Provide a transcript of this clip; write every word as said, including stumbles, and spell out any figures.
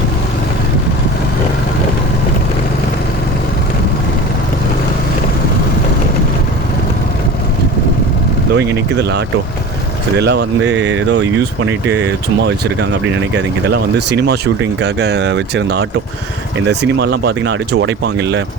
இதோ இங்கே நிற்குதுல்ல auto. So இதெல்லாம் வந்து ஏதோ யூஸ் பண்ணிவிட்டு சும்மா வச்சுருக்காங்க அப்படின்னு நினைக்காதீங்க. இதெல்லாம் வந்து சினிமா ஷூட்டிங்க்காக வச்சுருந்த ஆட்டோ. இந்த சினிமாலாம் பார்த்தீங்கன்னா அடித்து உடைப்பாங்கல்ல.